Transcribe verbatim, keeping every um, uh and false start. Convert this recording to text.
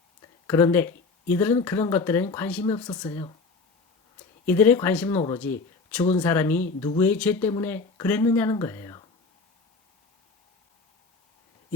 그런데 이들은 그런 것들에는 관심이 없었어요. 이들의 관심은 오로지 죽은 사람이 누구의 죄 때문에 그랬느냐는 거예요.